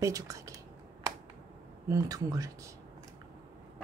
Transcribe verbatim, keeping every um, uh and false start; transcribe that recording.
빼죽하게 뭉퉁그리기.